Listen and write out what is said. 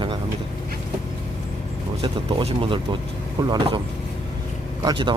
생각합니다. 어쨌든 또 오신 분들 또 쿨러 안에 좀 깔지도.